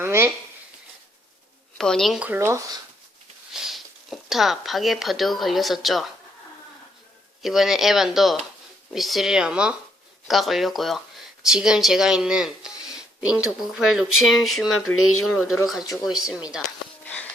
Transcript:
다음에 버닝클로 옥타 파괴파도 걸렸었죠. 이번엔 에반도 미스릴 아머가 걸렸고요. 지금 제가 있는 윙 폭발 녹침 슈마 블레이징 로드를 가지고 있습니다.